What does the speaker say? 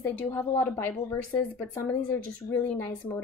They do have a lot of Bible verses, but some of these are just really nice.